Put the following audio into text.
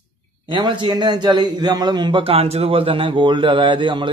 ഇനി നമ്മൾ ചെയ്യേണ്ടതെന്ന് വെച്ചാൽ ഇത് നമ്മൾ മുമ്പ് കാണിച്ചതുപോലെ തന്നെ ഗോൾഡ്, അതായത് നമ്മൾ